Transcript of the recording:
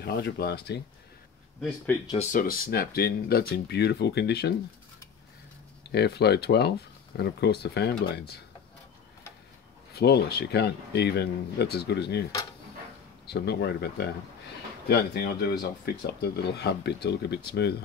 Hydroblasting. This bit just sort of snapped in. That's in beautiful condition. Airflow 12, and of course the fan blades. Flawless, you can't even, that's as good as new. So I'm not worried about that. The only thing I'll do is I'll fix up the little hub bit to look a bit smoother.